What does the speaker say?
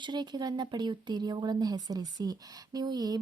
ರೇಖೆಗಳನ್ನು ಪಡೆಯುತ್ತೀರಿ? ಅವುಗಳನ್ನು ಹೆಸರಿಸಿ. ನೀವು ಎ.